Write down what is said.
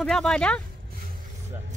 بیا بالا.